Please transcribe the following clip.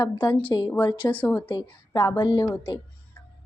शब्दांचे वर्चस्व होते, प्राबल्य होते.